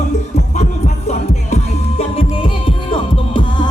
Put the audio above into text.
ฟังฟังสอนแต่ลายอยากเป็นเด็กไม่น้องต้มมา